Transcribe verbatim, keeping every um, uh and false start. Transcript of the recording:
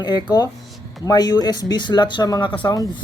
Echo. May U S B slot siya mga ka-sounds.